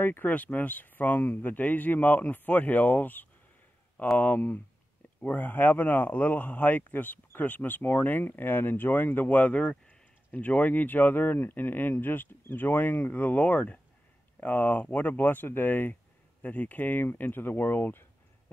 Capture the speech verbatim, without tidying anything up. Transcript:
Merry Christmas from the Daisy Mountain foothills. Um, we're having a, a little hike this Christmas morning and enjoying the weather, enjoying each other, and, and, and just enjoying the Lord. Uh, what a blessed day that He came into the world.